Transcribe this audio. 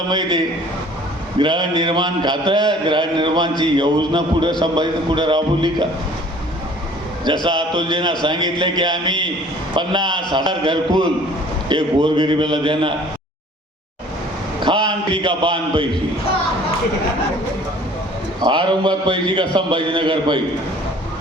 माहिती आहे, गृहनिर्माण खातं, गृहनिर्माणची योजना पुढे संभाजी पुढे राबवली का? जसं अतुलजींना सांगितलं की आम्ही 50,000 घरकुल हे गोरगरिबाला देणार. खान का बांध पैसे, औरंगाबाद पाहिजे का संभाजीनगर पाहिजे?